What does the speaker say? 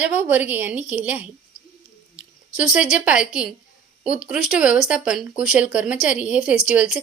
राजाभाऊ बर्गे यांनी केले आहे. सुसज्ज पार्किंग, उत्कृष्ट व्यवस्थापन, कुशल कर्मचारी हे फेस्टिवलचे.